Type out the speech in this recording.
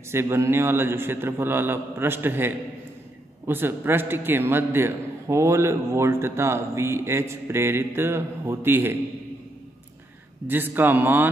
से बनने वाला जो क्षेत्रफल वाला पृष्ठ है, उस पृष्ठ के मध्य होल वोल्टता VH प्रेरित होती है, जिसका मान।